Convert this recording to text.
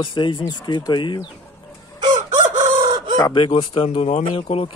Vocês inscritos aí, acabei gostando do nome e eu coloquei.